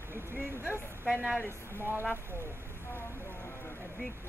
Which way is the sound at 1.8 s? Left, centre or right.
Right.